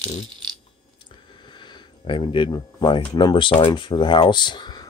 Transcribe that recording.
I even did my number sign for the house.